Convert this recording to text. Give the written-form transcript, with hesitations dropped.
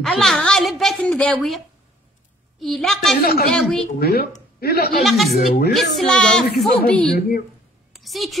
Allah ɣaleb, ad t-ndawi. Ilaq ad t-ndawi. Ilaq ad s-nekkes la phobie. C'est